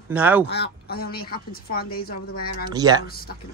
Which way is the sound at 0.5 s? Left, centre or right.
Left.